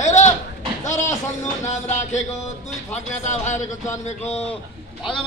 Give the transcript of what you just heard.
जरासन्धु नाम राखेको, दुई फक्नाटा भएर जन्मेको। भगवान।